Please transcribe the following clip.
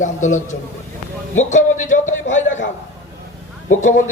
আন্দোলন চলবে। মুখ্যমন্ত্রী যতই ভয় দেখান, মুখ্যমন্ত্রী।